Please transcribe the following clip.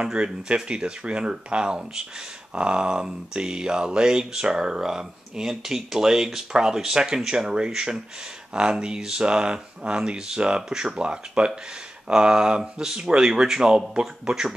250 to 300 pounds. The legs are antique legs, probably second generation on these butcher blocks. But this is where the original butcher